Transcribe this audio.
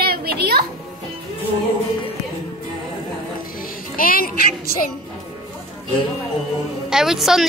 Video and action. Every Sunday.